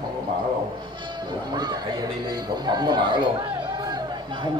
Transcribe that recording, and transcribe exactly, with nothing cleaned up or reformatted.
Không có mở luôn. Nó chạy đi đi cũng không có mở luôn. Không.